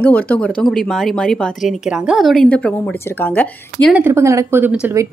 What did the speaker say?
ஒருத்தவங்க ஒருத்தவங்க இப்படி மாறி மாறி பார்த்துட்டே நிற்கிறாங்க. அதோட இந்த ப்ரோமோ முடிச்சிருக்காங்க. என்னென்ன திருப்பங்கள் நடக்க போகுது அப்படின்னு சொல்லி வெயிட்.